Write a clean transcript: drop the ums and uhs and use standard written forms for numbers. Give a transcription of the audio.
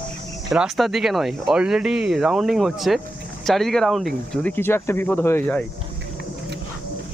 রাস্তার দিকে নয়, অলরেডি রাউন্ডিং হচ্ছে, চারিদিকে রাউন্ডিং, যদি কিছু একটা বিপদ হয়ে যায়।